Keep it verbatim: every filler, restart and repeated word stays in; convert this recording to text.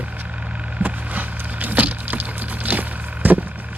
(no speech)